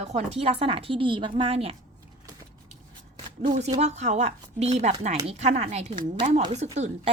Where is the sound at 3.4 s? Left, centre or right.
Right.